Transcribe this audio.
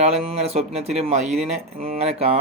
ഒരാളിങ്ങനെ സ്വപ്നത്തിൽ മയിലിനെ ഇങ്ങനെ.